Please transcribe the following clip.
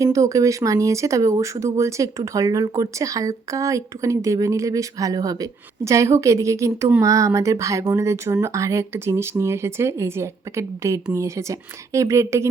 কিন্তু ওকে বেশ মানিয়েছে, তবে ও শুধু বলছে একটু ঢলঢল করছে, হালকা একটুখানি দেবে নিলে বেশ ভালো হবে। যাই হোক, এদিকে কিন্তু মা আমাদের ভাই বোনদের জন্য আরও একটা জিনিস নিয়ে এসেছে, এই যে এক প্যাকেট ব্রেড নিয়ে এসেছে। এই ব্রেডটা।